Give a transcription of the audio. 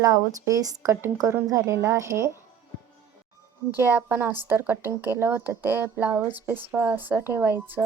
Blouse piece cutting करून झालेलं आहे. जे आपण अस्तर कटिंग केलं होतं ते ब्लाऊज पीसवर असं ठेवायचं.